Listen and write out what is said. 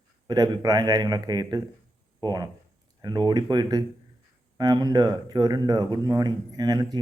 ഒരു അഭിപ്രായം കാര്യങ്ങളൊക്കെ ആയിട്ട് പോകണം. അല്ലാണ്ട് ഓടിപ്പോയിട്ട് മാമുണ്ടോ ചോറുണ്ടോ ഗുഡ് മോർണിംഗ് അങ്ങനെ.